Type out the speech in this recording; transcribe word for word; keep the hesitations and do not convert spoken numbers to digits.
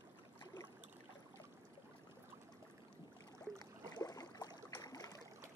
(no speech)